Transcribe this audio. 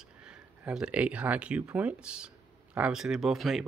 Have the 8 high Q points. Obviously, they're both made